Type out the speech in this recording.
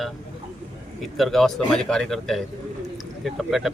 इतर गावात माझे कार्यकर्ते आहेत, ते टप्प्याटप्प्याने.